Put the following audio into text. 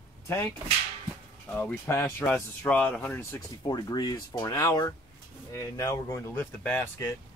Tank. We pasteurized the straw at 164 degrees for an hour, and now we're going to lift the basket.